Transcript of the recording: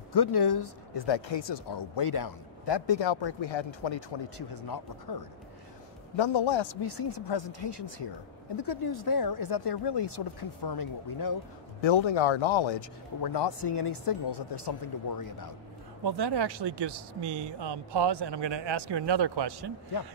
Good news is that cases are way down. That big outbreak we had in 2022 has not recurred. Nonetheless, we've seen some presentations here, and the good news there is that they're really sort of confirming what we know, building our knowledge, but we're not seeing any signals that there's something to worry about. Well, that actually gives me pause, and I'm going to ask you another question. Yeah.